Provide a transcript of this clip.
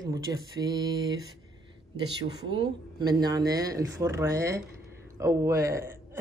المجفف. دا تشوفوه من هنا الفرة.